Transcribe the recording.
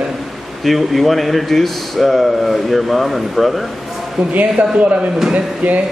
Do you want to introduce your mom and brother? ¿Con quién estás tú ahora mismo? ¿Quién es?